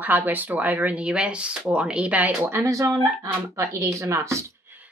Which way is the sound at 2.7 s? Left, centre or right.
Right.